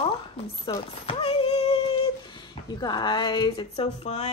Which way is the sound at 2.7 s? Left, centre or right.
Centre.